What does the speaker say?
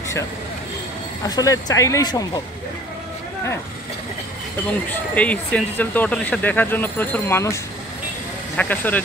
রিক্সা আসলে চাইলেই সম্ভব। হ্যাঁ, এবং এই সিএনজি চালিত অটোরিকশা দেখার জন্য প্রচুর মানুষ ঢাকা শহরে।